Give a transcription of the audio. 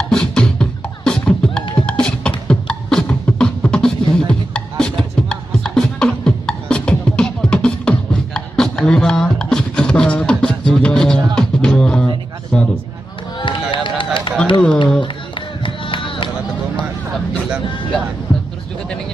Lima, 4, 3, 2, 1. Iya, berantakan. Dulu. Kalau kata gua mah bilang enggak. Terus juga tekniknya.